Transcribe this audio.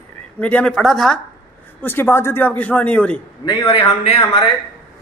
Media में पढ़ा था, उसके बावजूद भी आपकी सुनवाई नहीं हो रही। नहीं हो रही। हमने हमारे